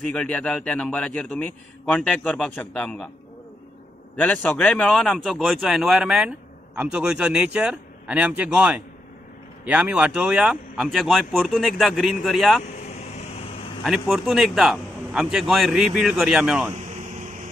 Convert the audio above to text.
Difficulty येता त्या नंबराचेर तुमी कॉन्टॅक्ट करपाक शकता आमकां. जाल्यार सगळे मेळोन आमचो गोंयचो एनवायरमेंट, आमचो गोंयचो नेचर आनी आमचें गोंय हे आमी वाटोवया. आमचें गोंय परतून एकदां ग्रीन करया आनी परतून एकदां आमचें गोंय रिबिल्ड करया मेळोन.